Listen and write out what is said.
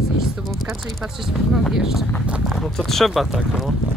Iść z tobą w kadrze i patrzeć pod nogi jeszcze. No to trzeba tak, no.